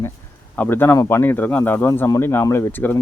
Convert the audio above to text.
அப்படி தான் நம்ம பண்ணிக்கிட்டு இருக்கோம். அந்த அட்வான்ஸ் அமௌண்ட்டையும் நாமளே வச்சுக்கிறதும்.